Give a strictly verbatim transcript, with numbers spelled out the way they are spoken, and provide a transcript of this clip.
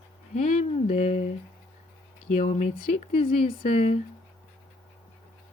hem de geometrik dizi ise.